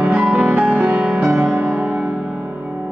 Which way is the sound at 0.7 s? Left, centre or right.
Right.